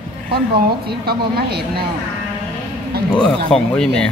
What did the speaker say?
คนบ่ 60 เขาบ่มาเห็นเนาะ โอ้ย ของโอ้ยแม่